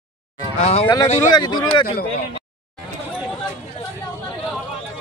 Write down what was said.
चलो दूर हो जा, दूर हो जा।